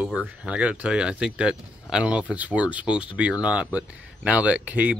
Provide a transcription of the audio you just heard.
Over, and I got to tell you, I think that, I don't know if it's where it's supposed to be or not, but now that cable.